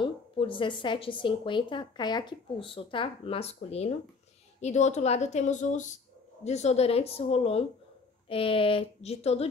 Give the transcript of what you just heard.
Por R$17,50, Kaiak Pulso, tá? Masculino. E do outro lado temos os desodorantes Rolon de todo